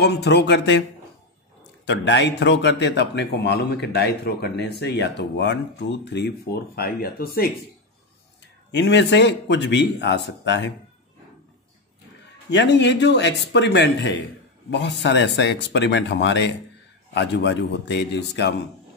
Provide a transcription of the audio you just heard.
हम थ्रो करते तो डाई थ्रो करते तो अपने को मालूम है कि डाई थ्रो करने से या तो 1 2 3 4 5 या तो 6, इनमें से कुछ भी आ सकता है। यानी ये जो एक्सपेरिमेंट है, बहुत सारे ऐसे एक्सपेरिमेंट हमारे आजू बाजू होते हैं जिसका हम।